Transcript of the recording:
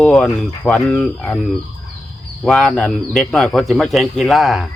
อันฝันอันว่าอันเด็กน้อยเขาสิมาแข่งกีฬา